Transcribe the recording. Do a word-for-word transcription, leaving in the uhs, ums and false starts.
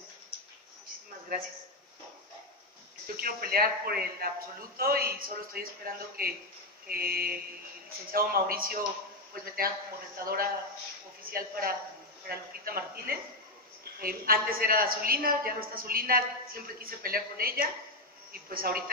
Muchísimas gracias. Yo quiero pelear por el absoluto y solo estoy esperando que, que el licenciado Mauricio pues me tenga como retadora oficial para, para Lupita Martínez. Eh, antes era Azulina, ya no está Azulina, siempre quise pelear con ella y pues ahorita.